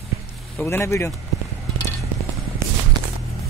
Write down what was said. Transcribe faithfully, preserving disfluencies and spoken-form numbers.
रोक देना वीडियो।